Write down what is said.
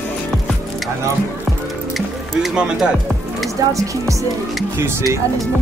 And who's his mum and dad? His dad's QC. QC. And his mum.